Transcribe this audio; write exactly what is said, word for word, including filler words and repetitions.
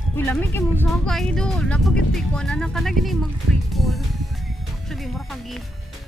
Uy, lami kay mo sa idol. Napagit ko na ka na gini mag free call. Actually, mura kagi.